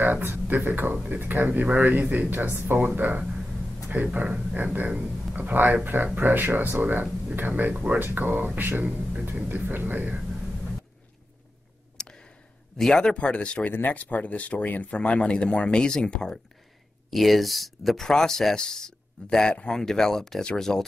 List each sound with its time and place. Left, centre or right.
0.0 s speech: right
3.9 s speech: right
12.0 s a sound: centre
12.9 s speech: centre
13.7 s speech: left; by 16.3 s centre
17.1 s speech: centre